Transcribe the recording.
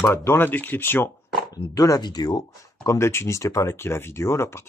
Bas dans la description de la vidéo. Comme d'habitude, n'hésitez pas à liker la vidéo, la partager.